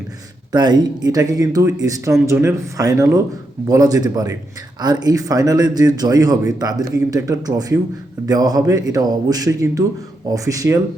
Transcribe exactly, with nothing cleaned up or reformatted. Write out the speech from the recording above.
তাই এটাকে কিন্তু ইস্টার্ন জোনের ফাইনালও বলা যেতে পারে। আর এই ফাইনালে যে জয়ী হবে, তাদেরকে কিন্তু একটা ট্রফিও দেওয়া হবে। এটা অবশ্যই কিন্তু অফিসিয়াল।